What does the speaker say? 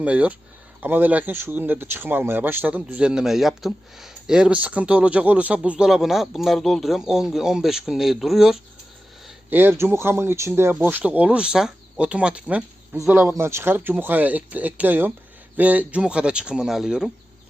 Ama ve lakin şu günlerde çıkım almaya başladım. Düzenlemeyi yaptım. Eğer bir sıkıntı olacak olursa buzdolabına bunları dolduruyorum. 10 gün 15 gün neyi duruyor. Eğer cumukamın içinde boşluk olursa otomatikmen buzdolabından çıkarıp cumukaya ekliyorum ve cumukada çıkımını alıyorum.